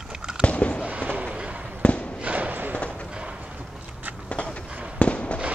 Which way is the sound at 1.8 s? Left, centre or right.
Left.